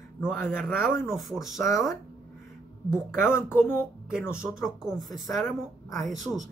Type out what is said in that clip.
Nos agarraban, nos forzaban, buscaban cómo que nosotros confesáramos a Jesús.